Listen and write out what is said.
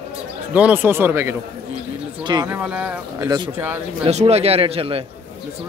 दोनों 100-100 रुपये किलो। जी जी। लसूड़ा आने वाला है। लसूड़ा क्या रेट चल रहा है? लसूड़ा।